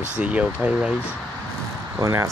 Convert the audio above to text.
CEO pay raise. Going out.